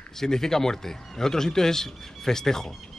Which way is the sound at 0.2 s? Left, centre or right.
Centre.